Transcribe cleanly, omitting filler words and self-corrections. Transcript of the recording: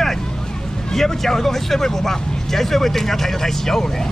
伊还欲食话讲，彼细尾无肉，食彼细尾等下刣就刣死啊！我。